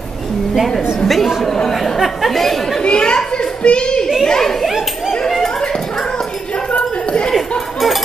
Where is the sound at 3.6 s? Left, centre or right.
Left.